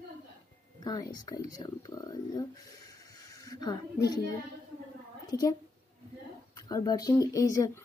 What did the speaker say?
कहाँ है इसका एग्जाम्पल, हाँ देखिए, ठीक है। और बर्थिंग is.